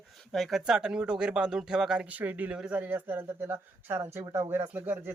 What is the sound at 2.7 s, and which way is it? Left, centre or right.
Speech, right.